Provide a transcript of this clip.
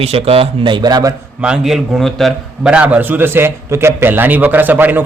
શકે નહીં, બરાબર? માંગેલ ગુણોત્તર બરાબર શું થશે? તો કે પહેલાની વક્ર સપાટીનું.